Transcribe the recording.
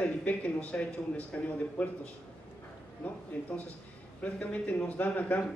Del IPEC que nos ha hecho un escaneo de puertos, ¿no? Entonces, prácticamente nos dan acá